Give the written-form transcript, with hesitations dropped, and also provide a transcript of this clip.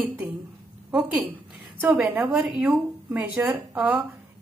Anything. Okay. So whenever you measure a